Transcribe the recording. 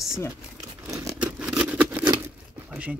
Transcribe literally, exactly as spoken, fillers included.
Assim, ó. A gente